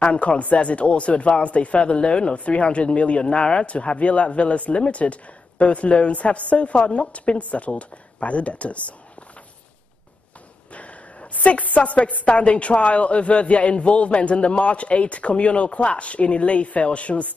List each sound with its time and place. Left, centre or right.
0.0 s a woman's voice: left
10.7 s a woman's voice: left